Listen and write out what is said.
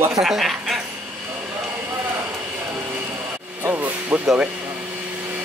Oh, buat gawe.